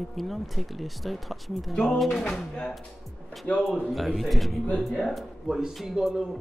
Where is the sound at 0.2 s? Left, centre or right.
Centre.